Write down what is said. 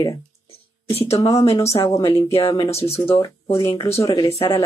Y si tomaba menos agua, me limpiaba menos el sudor, podía incluso regresar a la